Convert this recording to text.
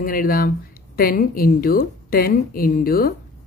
എങ്ങനെ എഴുതാം? 10 into 10 into.